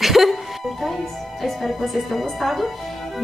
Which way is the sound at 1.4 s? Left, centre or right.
Centre.